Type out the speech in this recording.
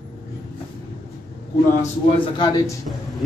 Kuna suruali za cadet.